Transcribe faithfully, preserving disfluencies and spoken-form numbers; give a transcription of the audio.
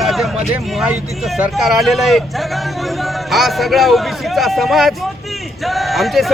राज्यामध्ये महायुतीचं सरकार आलेलं आहे. हा सगळा ओबीसीचा समाज आमचे.